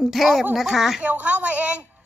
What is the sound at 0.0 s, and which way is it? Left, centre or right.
Speech, centre.